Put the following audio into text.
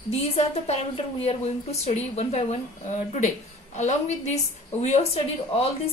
These are the parameters we are going to study one by one today. Along with this, we have studied all these.